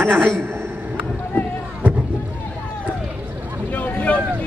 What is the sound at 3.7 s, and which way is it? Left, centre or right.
Boat, left.